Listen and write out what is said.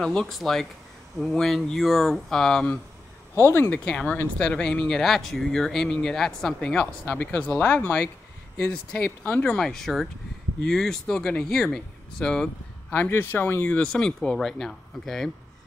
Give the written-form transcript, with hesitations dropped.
It looks like when you're holding the camera, instead of aiming it at you, you're aiming it at something else. Now, because the lav mic is taped under my shirt, you're still going to hear me. So I'm just showing you the swimming pool right now, okay?